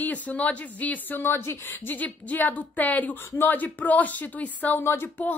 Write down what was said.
Vício, nó de vício, nó de adultério, nó de prostituição, nó de